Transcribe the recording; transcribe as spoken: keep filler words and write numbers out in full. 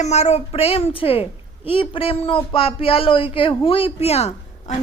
મારો પ્રેમ છે, એ પ્રેમનો પ્યાલો એ કે હુંય પ્યાં.